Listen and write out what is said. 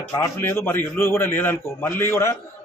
Plot లేదు, మరి ఇల్లు కూడా లేదనుకో, మళ్ళీ కూడా.